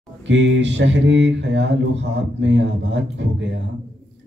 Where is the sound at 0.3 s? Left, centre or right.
Right.